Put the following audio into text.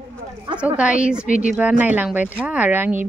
स' गाइस, बिदिबा नायलांबाय था आरो आंनि।